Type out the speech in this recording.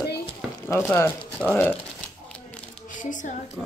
Okay, go ahead. She said.